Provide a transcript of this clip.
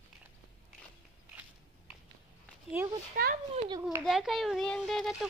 ये कुत्ता मुझे घूदा का यूनियन का तो।